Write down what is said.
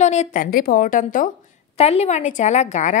తండ్రి పోవటంతో తల్లి వాణ్ణి చాలా గారా.